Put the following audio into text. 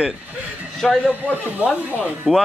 Straight up watching one time.